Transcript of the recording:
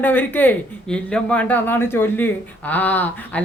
വേണ്ടവർക്ക് ഇല്ലം വേണ്ട എന്നാണ് ചൊല്ല്. ആ.